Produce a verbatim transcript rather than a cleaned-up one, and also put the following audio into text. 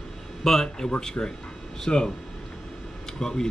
But it works great. So what we